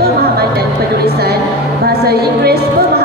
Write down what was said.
Pemahaman dan Penulisan, Bahasa Inggeris.